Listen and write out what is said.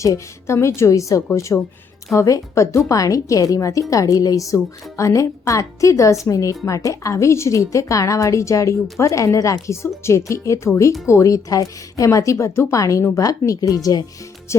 છે, તમે જોઈ શકો છો. હવે બધું પાણી કેરીમાંથી કાઢી લઈશું અને 5થી 10 મિનિટ માટે આવી જ રીતે કાણાવાળી જાળી ઉપર એને રાખીશું, જેથી એ થોડી કોરી થાય, એમાંથી બધું પાણીનું ભાગ નીકળી જાય.